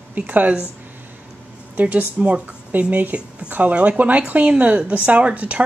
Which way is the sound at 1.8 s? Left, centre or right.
Right.